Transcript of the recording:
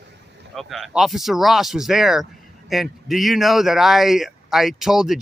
Okay. Officer Ross was there, and do you know that I told the